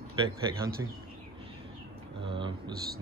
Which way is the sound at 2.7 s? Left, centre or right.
Right.